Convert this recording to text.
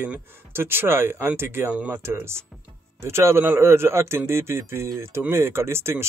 To try anti-gang matters. The tribunal urged the acting DPP to make a distinction.